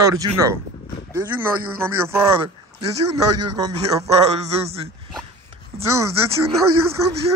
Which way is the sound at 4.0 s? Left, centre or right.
Centre.